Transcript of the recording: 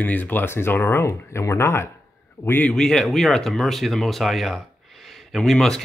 These blessings on our own, and we're not. We are at the mercy of the Most High Yah, and we must.